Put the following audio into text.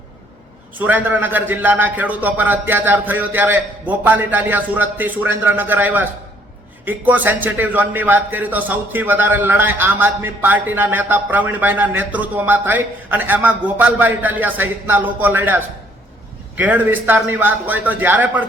સુરેન્દ્રનગર જિલ્લાના ખેડૂતો પર અત્યાચાર થયો ત્યારે ગોપાલ ઇટાલિયા સુરતથી સુરેન્દ્રનગર આવ્યા છે. ઇકો સેન્સિટિવ ઝોનની વાત કરી તો સૌથી વધારે લડાઈ આમ આદમી પાર્ટીના નેતા પ્રવીણભાઈના નેતૃત્વમાં થઈ અને એમાં ગોપાલભાઈ ઇટાલિયા સહિતના લોકો લડ્યા છે. ખેડ વિસ્તારની વાત હોય તો જ્યારે પણ